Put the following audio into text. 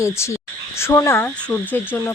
নিয়েছি। সোনা সূর্যের জন্য।